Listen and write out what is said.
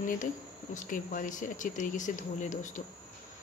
तो उसके बाद इसे अच्छी तरीके से धो ले दोस्तों।